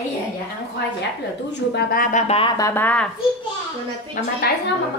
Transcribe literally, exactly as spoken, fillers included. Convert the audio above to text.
Dạ, dạ ăn khoai giáp là tú chua ba ba ba ba ba ba. Mà mà tại sao mà?